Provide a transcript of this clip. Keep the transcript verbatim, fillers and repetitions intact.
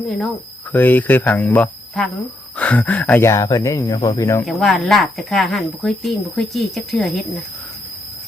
เลยน้อง เคยเคยผังบ่ ผัง อาญาเพิ่นได้นี่เนาะพ่อพี่น้อง จังว่าลาบแต่ข้าหั่นบ่เคยปิ้งบ่เคยจี้จักเทื่อเฮ็ดนะ